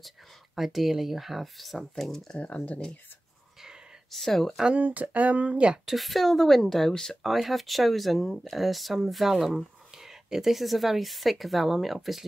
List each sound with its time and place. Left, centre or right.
0.6 s speech: centre
2.0 s speech: centre
2.3 s speech: left
4.1 s speech: centre
4.7 s a sound: right
5.9 s speech: centre
7.2 s speech: centre